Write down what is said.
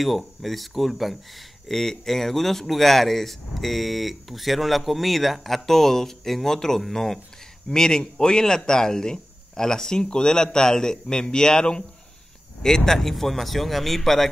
Digo, me disculpan, en algunos lugares pusieron la comida a todos, en otros no. Miren, hoy en la tarde, a las 5 de la tarde, me enviaron esta información a mí para